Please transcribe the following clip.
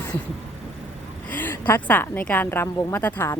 ทักษะในการรำวงมาตรฐาน